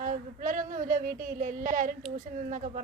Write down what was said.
പിള്ളേരൊന്നുമില്ല വീട്ടിലില്ല, എല്ലാവരും ട്യൂഷൻ നിന്നൊക്കെ.